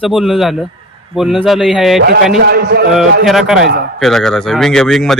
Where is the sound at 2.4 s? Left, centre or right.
Right.